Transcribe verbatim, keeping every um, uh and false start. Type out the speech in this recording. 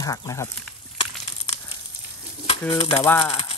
หักนะครับ คือแบบว่า